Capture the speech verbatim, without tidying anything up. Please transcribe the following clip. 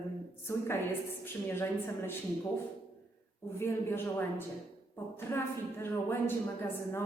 Sójka jest sprzymierzeńcem leśników. Uwielbia żołędzie. Potrafi te żołędzie magazynować.